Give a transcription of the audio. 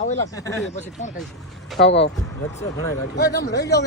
આવેલા પછી કોણ ખાય? ખાઓ ખાઓ. તમે લઈ જાઓ.